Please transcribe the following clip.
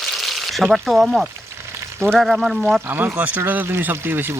সবার তো অমত, তোর আর আমার মত। আমার কষ্টটা তো তুমি সব থেকে বেশি।